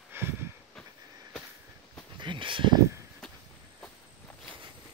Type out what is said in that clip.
Goodness.